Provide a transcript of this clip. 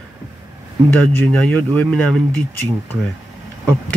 Da gennaio 2025. Ok.